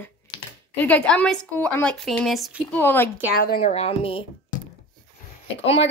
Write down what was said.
Because guys, at my school, I'm like famous. People are like gathering around me. Like, oh my